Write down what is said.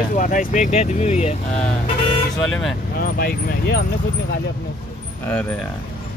हुआ था, इस पे एक डेथ भी हुई है। हाँ, इस वाले में? हाँ, बाइक में। ये हमने खुद निकाले अपने उससे। अरे यार।